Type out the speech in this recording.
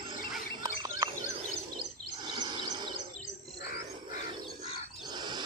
(no speech)